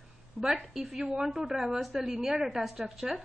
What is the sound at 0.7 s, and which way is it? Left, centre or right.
A woman's voice, centre.